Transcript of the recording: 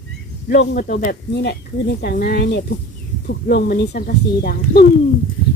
ລົງກໍໂຕແບບນີ້ແຫຼະ ຄືໃນກາງນານີ້ ຜຸກ ຜຸກລົງ ບັດນີ້ສັງກະສີດັງປຶ້ງ.